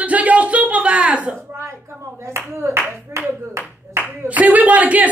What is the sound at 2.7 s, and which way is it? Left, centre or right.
Speech, right.